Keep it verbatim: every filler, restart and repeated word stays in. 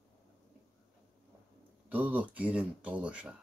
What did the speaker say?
Todos quieren todo ya.